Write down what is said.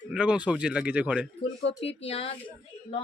রকম সবজি লাগিয়েছে ঘরে? ফুলকপি, পেঁয়াজ।